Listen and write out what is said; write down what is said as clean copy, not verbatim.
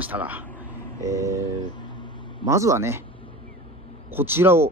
したが、まずはね、こちらを。